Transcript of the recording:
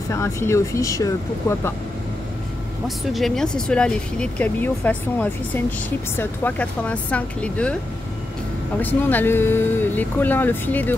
Faire un Filet-O-Fish, pourquoi pas. Moi, ce que j'aime bien, c'est ceux-là, les filets de cabillaud façon fish and chips, 3,85 les deux. Alors sinon, on a les colins, le filet de